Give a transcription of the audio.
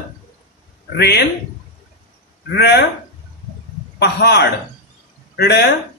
Rail, र पहाड़, ड़।